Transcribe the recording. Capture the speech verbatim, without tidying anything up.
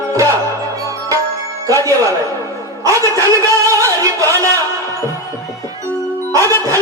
का का देवाला? अग धनगारी बाना, अग.